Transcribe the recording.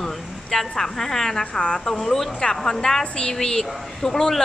จาน 355 นะคะ ตรงรุ่นกับ Honda Civic ทุกรุ่นเลย